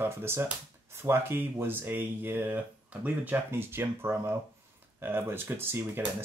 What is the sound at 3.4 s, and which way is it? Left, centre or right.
Speech, right.